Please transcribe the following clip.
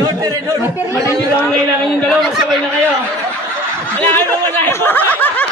Matindi ba ang kailangan yung dalawa? Magsabay na kayo. Wala kayo, wala kayo.